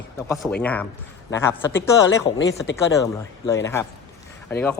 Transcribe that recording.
แล้วก็สวยงามนะครับ สติกเกอร์เลข6นี่สติกเกอร์เดิมเลยเลยนะครับ อันนี้ก็